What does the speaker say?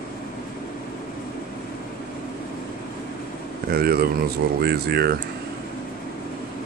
Yeah, the other one was a little easier.